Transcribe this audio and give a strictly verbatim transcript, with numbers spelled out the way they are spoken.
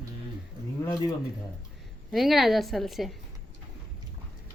રીંગણા જેવા મીઠા. રીંગણા જ અસલ છે.